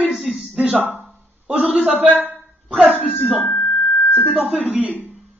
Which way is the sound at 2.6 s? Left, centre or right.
Right.